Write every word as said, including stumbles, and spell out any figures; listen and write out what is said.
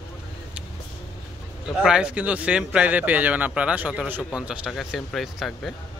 তো প্রাইস কিন্তু সেম প্রাইসে পেয়ে যাবেন আপনারা, সতেরোশো পঞ্চাশ টাকায় সেম প্রাইস থাকবে।